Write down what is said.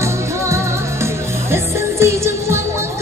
一生之中。